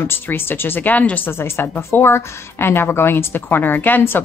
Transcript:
Three stitches again, just as I said before. And now we're going into the corner again. So